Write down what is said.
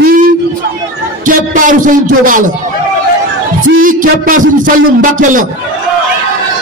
Fii keppaaru Sëñ Tuubaa la, fii keppaaru Sëñ Fallu Mbàkke la.